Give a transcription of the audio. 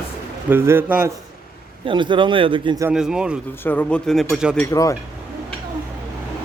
Без 19. Ні, ну все одно я до кінця не зможу, тут ще роботи не початий край.